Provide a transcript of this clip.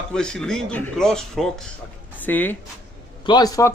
Com esse lindo CrossFox. Sim. CrossFox.